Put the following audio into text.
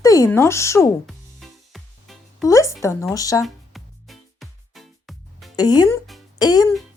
Ти ношу. Листоноша. Ин, ин.